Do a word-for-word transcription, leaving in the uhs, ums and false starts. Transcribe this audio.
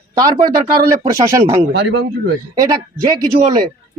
তারপর দরকার হলে প্রশাসন ভাঙবে। বাড়ি ভাঙচুর হয়েছে। এটা যে কিছু হলে।